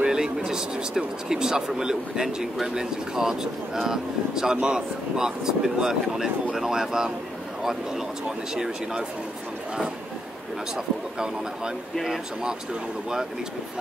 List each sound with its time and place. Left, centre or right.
0.0 s speech: centre
8.5 s speech: centre
12.0 s speech: centre